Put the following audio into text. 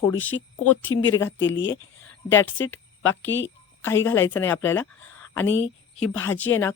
थोडीशी कोथिंबीर घातलेली आहे. That's it, बाकी काही घालायचं नाही आपल्याला. आणि ही भाजी आहे ना.